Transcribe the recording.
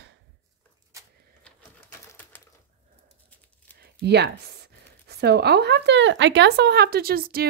Yes. So I'll have to, I guess I'll have to just do